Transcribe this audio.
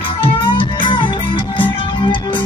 (no speech)